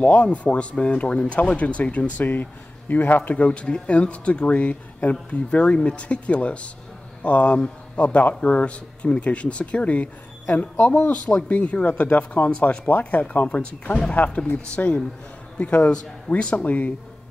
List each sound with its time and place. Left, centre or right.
0.0 s speech: left
2.9 s speech: left
3.2 s speech: left
13.6 s speech: left
14.1 s speech: left
16.5 s speech: left